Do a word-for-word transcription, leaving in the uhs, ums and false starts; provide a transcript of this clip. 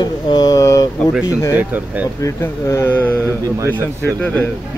O T है, operation theatre है, operation theatre है।